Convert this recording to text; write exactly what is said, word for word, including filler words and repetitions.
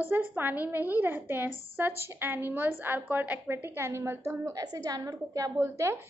सिर्फ पानी में ही रहते हैं। Such animals are called aquatic animal. तो हम लोग ऐसे जानवर को क्या बोलते हैं?